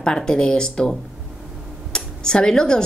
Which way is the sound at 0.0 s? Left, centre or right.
Centre.